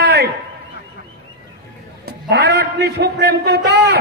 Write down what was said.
Bharat ni Supreme Court.